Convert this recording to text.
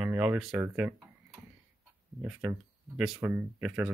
On the other circuit, if there's a